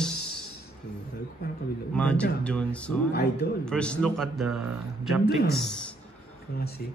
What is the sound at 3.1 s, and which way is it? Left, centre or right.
Speech, left.